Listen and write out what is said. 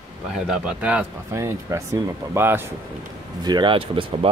Pra arredar pra trás, pra frente, pra cima, pra baixo, virar de cabeça pra baixo.